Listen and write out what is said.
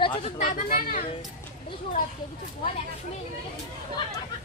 দাদা না না, সৌরভকে কিছু বল, একসময়।